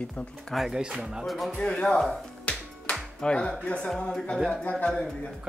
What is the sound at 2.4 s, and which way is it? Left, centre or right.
Music, left.